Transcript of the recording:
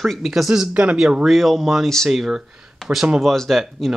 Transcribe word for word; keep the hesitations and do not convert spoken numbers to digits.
Treat, because this is gonna be a real money saver for some of us that, you know,